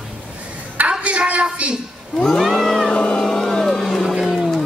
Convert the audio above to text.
Admiral Lafitte.